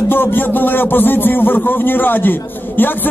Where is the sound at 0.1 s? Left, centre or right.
Left.